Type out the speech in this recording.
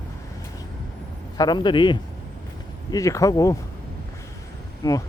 사람들이 이직하고 뭐.